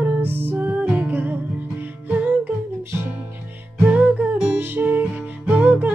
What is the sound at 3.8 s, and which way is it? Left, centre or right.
Music, centre.